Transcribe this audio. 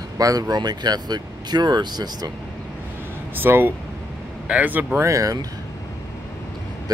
by the Roman Catholic cure system. So, as a brand,